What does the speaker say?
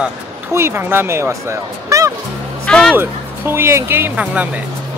Toy 박람회에 왔어요. 서울 Toy and 게임 박람회.